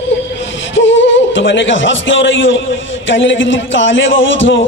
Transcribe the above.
तो मैंने कहा हंस क्यों रही हो? कहने लगी तुम काले बहुत हो।